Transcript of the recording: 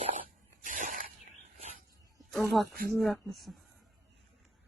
Allah aklınızı bırakmasın.